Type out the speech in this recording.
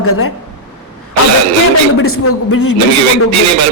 ಹಾಗಾದ್ರೆ? ಆ ಅಲ್ಲ, ವ್ಯಕ್ತಿಯೇ ಬಂದು ನಮ್ಗೆ ವ್ಯಕ್ತಿನೇ.